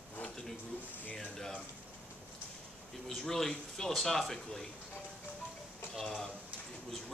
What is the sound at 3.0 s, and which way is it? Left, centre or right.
Speech, centre.